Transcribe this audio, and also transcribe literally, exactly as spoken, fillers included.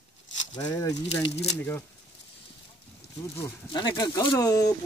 来来，一边一边那个煮煮。那那个高头。